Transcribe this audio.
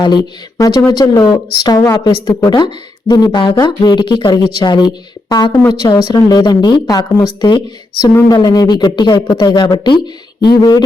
మధ్య మధ్యలో స్టవ్ ఆపేస్తూ కూడా దీన్ని బాగా వేడికి కరిగించాలి. పాకం వచ్చే అవసరం లేదండి. పాకం వస్తే సున్నుండలు అనేవి గట్టిగా అయిపోతాయి కాబట్టి ఈ వేడి.